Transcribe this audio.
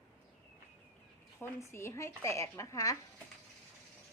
คนสีให้แตกนะคะ